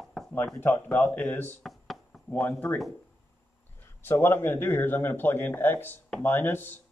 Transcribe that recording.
like we talked about, is 1, 3. So what I'm going to do here is I'm going to plug in x minus